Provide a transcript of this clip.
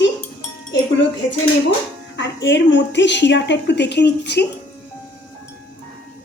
এগুলো ভেজে নেব। আর এর মধ্যে শিরাটা একটু দেখে নিচ্ছি।